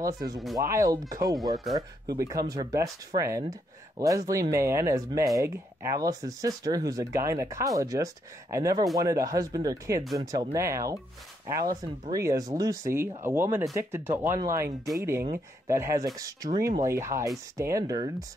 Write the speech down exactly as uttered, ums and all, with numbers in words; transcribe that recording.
Alice's wild co-worker who becomes her best friend, Leslie Mann as Meg, Alice's sister who's a gynecologist and never wanted a husband or kids until now, Alison Brie as Lucy, a woman addicted to online dating that has extremely high standards.